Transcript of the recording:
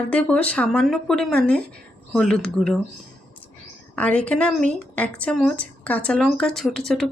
আর দেব সামান্য পরিমাণে হলুদ গুঁড়ো। আর এখানে আমি 1 চামচ কাঁচা লঙ্কা ছোট ছোট।